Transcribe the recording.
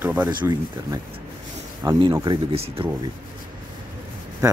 Trovare su internet, almeno credo che si trovi.